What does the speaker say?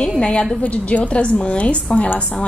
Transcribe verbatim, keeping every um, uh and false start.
Né, e a dúvida de outras mães com relação